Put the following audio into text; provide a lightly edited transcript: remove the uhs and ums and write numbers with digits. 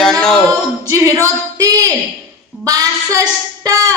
9 03 62.